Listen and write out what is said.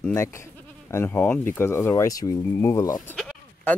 neck and horn, because otherwise she will move a lot.